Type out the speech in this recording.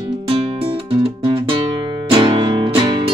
(no speech)